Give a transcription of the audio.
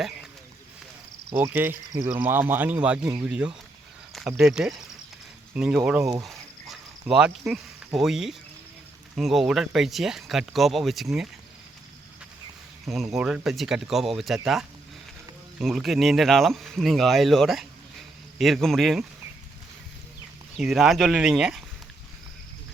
Okay, இது ஒரு morning walking video update. நீங்கள் வாக்கிங் போய் உங்கள் உடற்பயிற்சியை கட்டுக்கோப்பாக வச்சுக்கோங்க. உங்கள் உடற்பயிற்சி கட்டுக்கோப்பாக வச்சா தான் உங்களுக்கு நீண்ட நாளம் நீங்கள் ஆயுளோடு இருக்க முடியும். இது நான் சொல்லலைங்க.